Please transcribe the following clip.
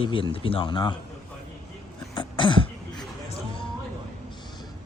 เว่นพี่น้องเนาะ